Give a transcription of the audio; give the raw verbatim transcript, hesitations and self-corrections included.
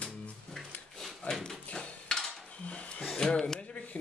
A jo, ne, že bych.